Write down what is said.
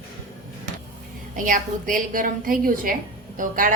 અહીંયા આપણું તેલ ગરમ થઈ ગયું છે, તો કાળા.